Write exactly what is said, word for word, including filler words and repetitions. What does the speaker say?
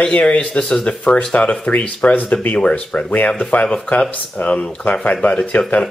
Hi Aries, this is the first out of three spreads, the Beware spread. We have the Five of Cups, um, clarified by the Two of Pentacles.